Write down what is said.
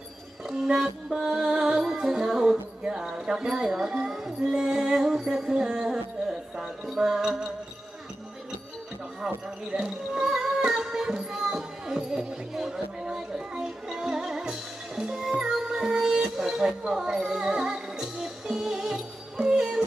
หนักเบาฉันเอาทุกอย่างจำได้เหรอ แล้วแต่เธอสั่งมา ไม่ต้องเข้านั่งนี่แหละ เป็นนางเอกในหัวใจเธอ เชื่อไหม ค่อยๆเข้าใกล้เรื่อย กี่ปี ที่